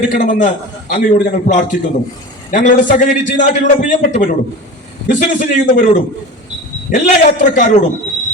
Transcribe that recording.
എടുക്കണമെന്ന് അങ്ങയോട് ഞങ്ങൾ പ്രാർത്ഥിക്കുന്നു. ഞങ്ങളോട് സഹകരിച്ച് ഈ നാട്ടിലുള്ള പ്രിയപ്പെട്ടവരോടും ബിസിനസ് ചെയ്യുന്നവരോടും എല്ലാ യാത്രക്കാരോടും.